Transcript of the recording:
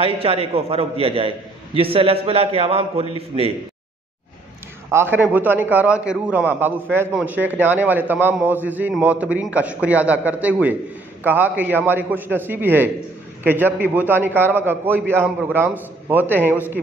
भाईचारे को फ़रोग़ दिया जाए, जिससे लसबेला के आवाम को रिलीफ मिले। आखिर में भूटानी कारवां के रूह रवां बाबू फैज़ मोहम्मद शेख ने आने वाले तमाम मुअज़्ज़िज़ीन मोतबरीन का शुक्रिया अदा करते हुए कहा कि यह हमारी खुश नसीबी है कि जब भी भूटानी कारवां का कोई भी अहम प्रोग्राम्स होते हैं उसकी।